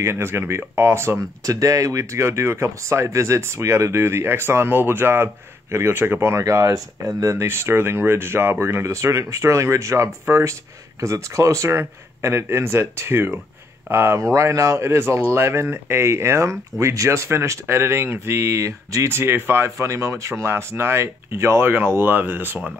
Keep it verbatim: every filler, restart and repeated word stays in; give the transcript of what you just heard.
Is gonna be awesome. Today we have to go do a couple site visits. We gotta do the Exxon Mobil job. We gotta go check up on our guys, and then the Sterling Ridge job. We're gonna do the Sterling, Sterling Ridge job first 'cause it's closer, and it ends at two. Um, right now it is eleven A M We just finished editing the G T A five funny moments from last night. Y'all are gonna love this one.